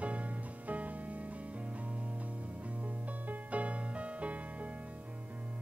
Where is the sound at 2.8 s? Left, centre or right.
Right.